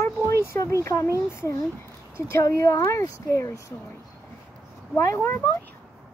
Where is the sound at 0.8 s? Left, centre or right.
Left.